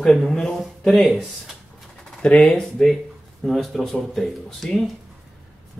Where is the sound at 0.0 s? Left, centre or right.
Centre.